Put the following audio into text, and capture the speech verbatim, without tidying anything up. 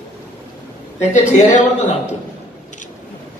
त्यांच्या चेहऱ्यावर जाणतो.